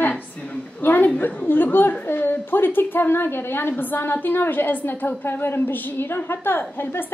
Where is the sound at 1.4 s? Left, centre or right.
Left.